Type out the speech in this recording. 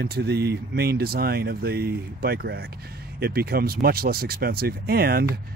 Into the main design of the bike rack, it becomes much less expensive, and